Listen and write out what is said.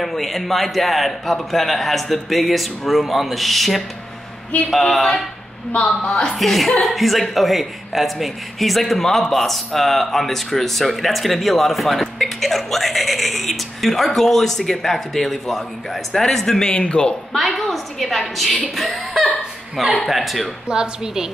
And my dad, Papa Penna, has the biggest room on the ship. He's like mob boss. He's like, oh hey, that's me. He's like the mob boss on this cruise, so that's gonna be a lot of fun. I can't wait. Dude, our goal is to get back to daily vlogging, guys. That is the main goal. My goal is to get back in shape. Well, that too. Loves reading.